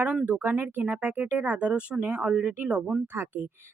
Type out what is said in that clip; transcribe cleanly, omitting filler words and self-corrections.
কারণ দোকানের কেনা প্যাকেটের আদা রসুনে অলরেডি লবণ থাকে।